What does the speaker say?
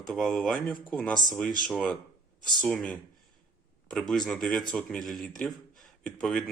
Готували лаймівку, у нас вийшло в сумі приблизно 900 мл. Відповідно,